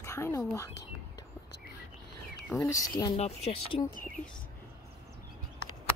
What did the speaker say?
Kind of walking towards me. I'm gonna stand up just in case.